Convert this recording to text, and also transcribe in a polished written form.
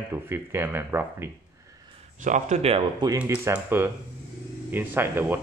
to 50 mm roughly. So after that, I will put in this sample inside the water.